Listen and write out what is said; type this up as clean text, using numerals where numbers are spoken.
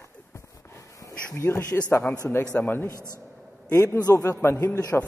Schwierig ist daran zunächst einmal nichts. Ebenso wird mein himmlischer